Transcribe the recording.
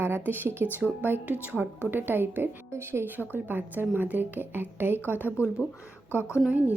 দাঁড়াতে শিখেছো বা একটু ছটপটে টাইপের, তো সেই সকল বাচ্চার মাদেরকে একটাই কথা বলবো, কখনোই।